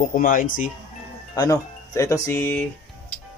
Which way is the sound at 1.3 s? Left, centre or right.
Centre.